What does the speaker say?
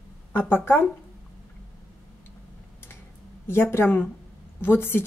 А пока я прям вот сейчас.